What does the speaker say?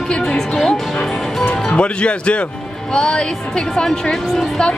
Kids in school. What did you guys do? They used to take us on trips.